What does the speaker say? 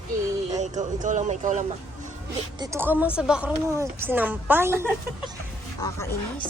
Ay, ikaw lang, ma, ikaw lang, ma. Dito ka ma sa background mo, sinampay. Kakainis.